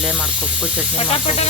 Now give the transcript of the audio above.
ಮಾಡ್ಕೋಬೇಕು, ಚಟ್ನಿ ಮಾಡ್ಕೋಬೇಕು.